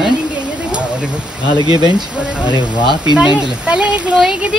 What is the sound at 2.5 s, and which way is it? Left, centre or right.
Speech, centre.